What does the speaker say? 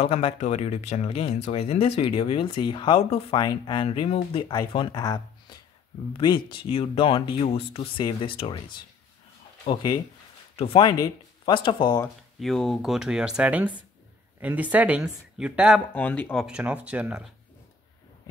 Welcome back to our YouTube channel again. So guys, in this video we will see how to find and remove the iPhone app which you don't use to save the storage. Okay, to find it, first of all you go to your settings. In the settings you tap on the option of journal.